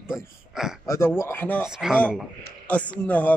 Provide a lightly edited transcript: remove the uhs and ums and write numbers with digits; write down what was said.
الضيف. هذا هو إحنا سبحان الله. اصلنا.